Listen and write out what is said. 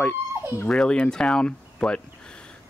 Really in town, but